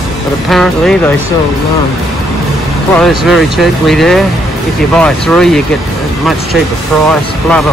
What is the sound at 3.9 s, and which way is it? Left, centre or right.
Speech, centre.